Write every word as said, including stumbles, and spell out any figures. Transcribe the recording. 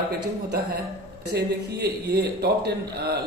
Marketing होता है। जैसे देखिए ये टॉप टेन।